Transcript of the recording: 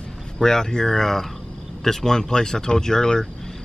We're out here, this one place I told you earlier.